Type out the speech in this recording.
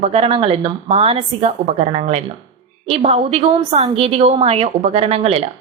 ഉപകരണങ്ങളെന്നും മാനസിക ഉപകരണങ്ങളെന്നും. ഈ ഭൗതികവും സാങ്കേതികവുമായ ഉപകരണങ്ങളിൽ